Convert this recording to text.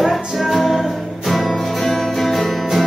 รักเธอ